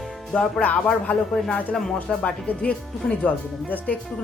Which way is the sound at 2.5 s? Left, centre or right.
Left.